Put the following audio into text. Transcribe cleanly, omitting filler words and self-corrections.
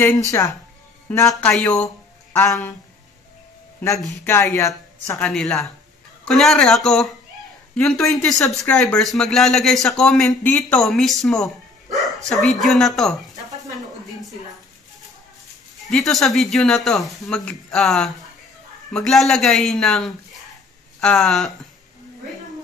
Ebidensya na kayo ang naghikayat sa kanila. Kunyari ako, yung 20 subscribers maglalagay sa comment dito mismo sa video na to. Dapat manood din sila. Dito sa video na to, maglalagay ng